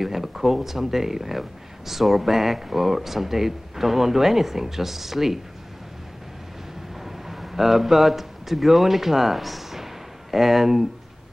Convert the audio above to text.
You have a cold someday, you have sore back, or someday don't want to do anything, just sleep. But to go in a class and